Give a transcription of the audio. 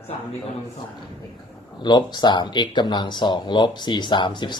3 x กำลังสอง ลบ 3x กำลังสองลบ4 3 12